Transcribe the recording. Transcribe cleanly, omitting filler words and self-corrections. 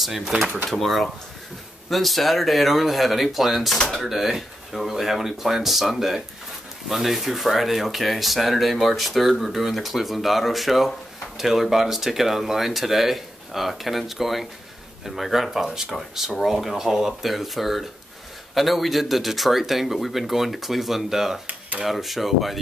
Same thing for tomorrow. Then Saturday, I don't really have any plans Saturday. I don't really have any plans Sunday. Monday through Friday, okay. Saturday, March 3rd, we're doing the Cleveland Auto Show. Taylor bought his ticket online today. Kennan's going, and my grandfather's going. So we're all going to haul up there the 3rd. I know we did the Detroit thing, but we've been going to Cleveland, the auto show by the